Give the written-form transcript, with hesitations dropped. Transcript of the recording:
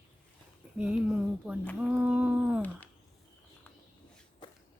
มีหมู่บ่น้อ